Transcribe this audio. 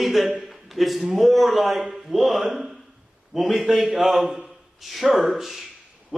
That it's more like one, when we think of church,